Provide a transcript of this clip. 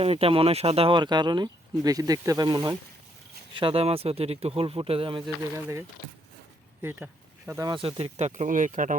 এটা মনে হয় সাদা হওয়ার কারণে বেশি দেখতে পাই মনে হয়। সাদা মাছ অতিরিক্ত হোল ফুটে যায়। আমি যে যেখানে থেকে এটা সাদা মাছ অতিরিক্ত আক্রমণ, এই কাটা।